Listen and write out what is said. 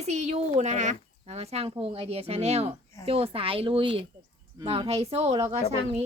CU นะคะ แล้วก็ช่างพงไอเดียชาแนลโจสายลุย บ่าวไทโซ่แล้วก็ช่างนี้